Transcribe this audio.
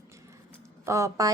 ต่อไป